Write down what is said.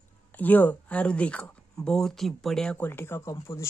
यह आयुर्वेदिक बहुत ही बढ़िया क्वालिटी का कंपोजिशन।